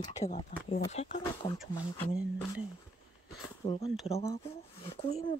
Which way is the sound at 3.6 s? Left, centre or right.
Centre.